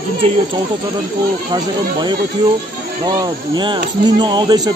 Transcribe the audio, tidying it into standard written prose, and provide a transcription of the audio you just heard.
जुन चाहिँ यो चौथो चरणको कार्यक्रम भएको थियो र यहाँ सुनिनु आउँदैछ।